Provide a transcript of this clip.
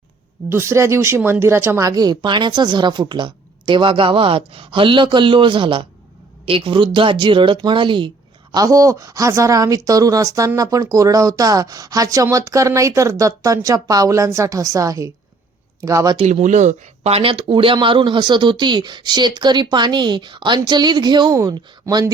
दुसऱ्या दिवशी मंदिराच्या मागे पाण्याचा झरा फुटला, तेव्हा गावात हल्लकल्लोळ झाला. एक वृद्ध आजी रडत म्हणाली, अहो, हा झरा आम्ही तरुण असताना पण कोरडा होता. हा चमत्कार नाही तर दत्तांच्या पावलांचा ठसा आहे. गावातील मुलं पाण्यात उड्या मारून हसत होती. शेतकरी पाणी अंचलीत घेऊन मंदिर.